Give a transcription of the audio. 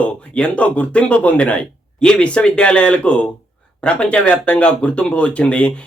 ఎంతో గుర్తింపు పొందినాయి. ఈ విశ్వవిద్యాలయాలకు ప్రపంచవ్యాప్తంగా గుర్తింపు వచ్చింది.